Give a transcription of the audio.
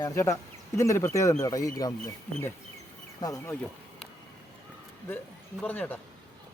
ചേട്ടാ, ഇതിന്റെ ഒരു പ്രത്യേകത ഉണ്ട് ചേട്ടാ ഈ ഗ്രൗണ്ടിന്. ഇതിന്റെ അതാ നോക്കിയോ, ഇത് എന്ന് പറഞ്ഞു ചേട്ടാ.